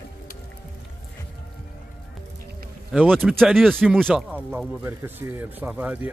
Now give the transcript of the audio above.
هو تمتع لي السي موسى. اللهم بارك السي مصطفى، هذه.